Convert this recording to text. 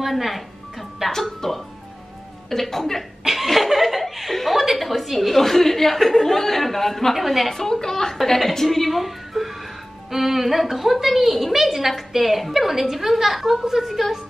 わないかった。ちょっとは。じゃあこんぐらい。思っててほしい。いや、思わないのかなって。まあ、でもね、そうか。1ミリも。うん、なんか本当にイメージなくて、でもね、自分が高校卒業し